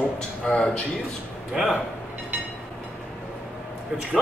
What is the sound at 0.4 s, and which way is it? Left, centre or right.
Speech, left.